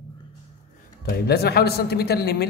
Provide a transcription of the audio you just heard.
طيب لازم احول السنتيمتر لملي.